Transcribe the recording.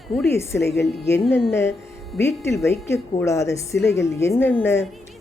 கூடிய சிலைகள் என்னென்ன? வீட்டில் வைக்கக்கூடாத சிலைகள் என்னென்ன?